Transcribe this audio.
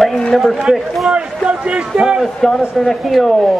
Lane number 6, Thomas Jonathan Aquino.